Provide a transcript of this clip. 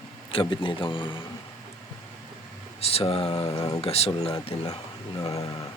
Kabit nitong sa gasol natin, no, na.